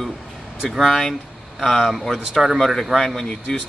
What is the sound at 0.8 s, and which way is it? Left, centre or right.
Speech, centre.